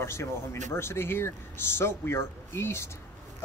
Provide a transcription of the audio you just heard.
RC Mobile Home University here. So we are east.